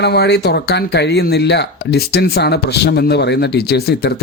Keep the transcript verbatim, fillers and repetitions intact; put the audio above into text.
അങ്കണവാടി തുറക്കാൻ കഴിയുന്നില്ല, ഡിസ്റ്റൻസ് ആണ് പ്രശ്നം എന്ന് പറയുന്ന ടീച്ചേഴ്സ് ഇത്തരത്തിൽ.